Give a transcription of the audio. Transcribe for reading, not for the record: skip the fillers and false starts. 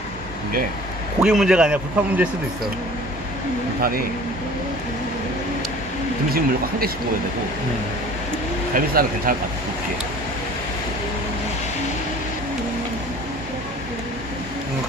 이게 고기 문제가 아니라 불판 문제일 수도 있어. 불판이 등심 무조건 한 개씩 구워야 되고 갈비살은 괜찮을 것 같아, 굽기에.